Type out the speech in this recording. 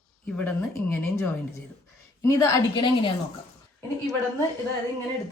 ഇവിടെ നിന്ന് ഇങ്ങനെയും ജോയിന്റ് ചെയ്തു. ഇനി ഇത് അടിക്കണ എങ്ങനെയാന്ന് നോക്കാം. ഇനി ഇവിടെ നിന്ന് ഇതായത് ഇങ്ങനെ എടുത്ത്.